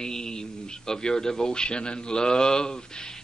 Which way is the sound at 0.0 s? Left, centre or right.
Left.